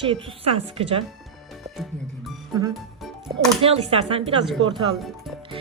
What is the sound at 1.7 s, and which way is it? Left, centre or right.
Music, centre.